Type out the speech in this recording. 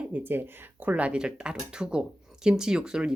이제 콜라비를 따로 두고 김치 육수를.